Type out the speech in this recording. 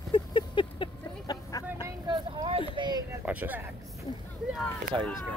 So he thinks flamingos are the bane of Watch this. That's how you scare.